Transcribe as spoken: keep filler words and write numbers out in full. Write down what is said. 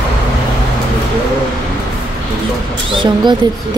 Xong có thì.